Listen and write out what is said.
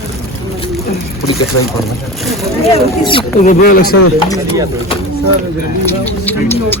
பிடிக்க ட்ரை பண்ணுங்க.